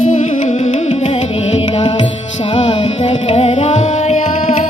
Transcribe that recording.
सुंदरेला शांत कराया.